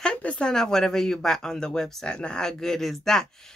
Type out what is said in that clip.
10% off whatever you buy on the website. Now, how good is that?